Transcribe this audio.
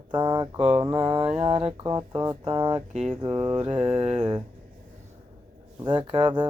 তা কনায়ার কত তাকি দূরে দেখা।